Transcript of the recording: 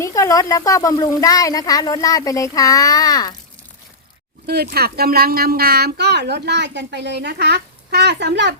นี่ก็ลดแล้วก็บำรุงได้นะคะลดลาดไปเลยค่ะ พืชผักกำลังงามๆก็ลดลาดกันไปเลยนะคะ ค่ะสำหรับ